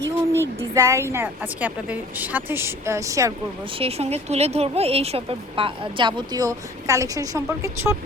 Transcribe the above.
Unique design আজকে আপনাদের সাথে শেয়ার করব, সেই সঙ্গে তুলে ধরবো এই শপের যাবতীয় কালেকশন সম্পর্কে ছোট্ট।